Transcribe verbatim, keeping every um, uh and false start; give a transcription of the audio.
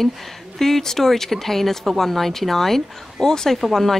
Food storage containers for one ninety-nine. Also for one ninety-nine.